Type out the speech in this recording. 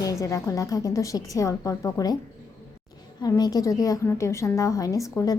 এই যে দেখো লেখা কিন্তু শিখছে অল্প অল্প করে। আর মেয়েকে যদিও এখনও টিউশন দেওয়া হয়নি, স্কুলে।